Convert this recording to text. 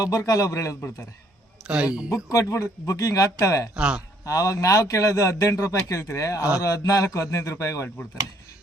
ಒಬ್ಬರ ಕಾಲ ಒಬ್ರು ಎಳೆದ್ ಬಿಡ್ತಾರೆ. ಬುಕ್ ಕೊಟ್ಬಿಡ್ ಬುಕಿಂಗ್ ಆಗ್ತವೆ. ಆವಾಗ ನಾವು ಕೇಳೋದು 18 ರೂಪಾಯಿ ಕೇಳ್ತೀರಿ, ಅವರು 14 15 ರೂಪಾಯಿಗೆ ಹೊರಟ್ಬಿಡ್ತಾರೆ.